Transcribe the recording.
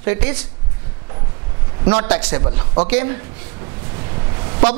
So it is not taxable. Okay.